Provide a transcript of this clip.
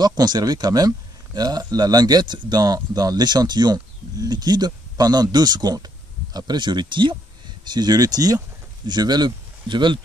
Dois conserver quand même la languette dans l'échantillon liquide pendant 2 secondes. Après, je retire. Si je retire, je vais le